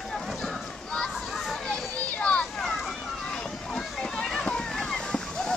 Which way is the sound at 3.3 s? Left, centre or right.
Centre.